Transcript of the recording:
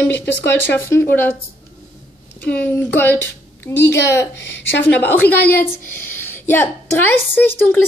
Nämlich bis Gold schaffen oder Goldliga schaffen, aber auch egal jetzt. Ja, 30 dunkle.